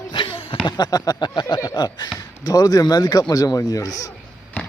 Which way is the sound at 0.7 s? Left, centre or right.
Left.